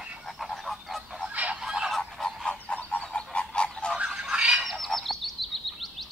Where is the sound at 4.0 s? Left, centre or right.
Centre.